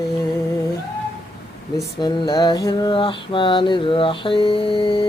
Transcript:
বিসমিল্লাহির রহমানির রহিম।